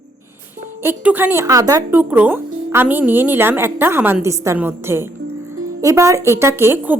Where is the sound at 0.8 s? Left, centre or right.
Centre.